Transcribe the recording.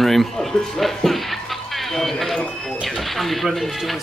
Room. Andy Brennan.